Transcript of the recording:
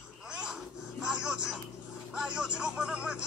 Men, bagay yo di. Bagay yo di. Donk mwen menm mwen.